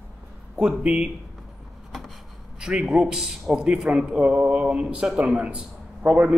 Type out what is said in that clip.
Could be three groups of different settlements. Probably.